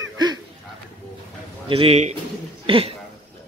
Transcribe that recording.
Jadi.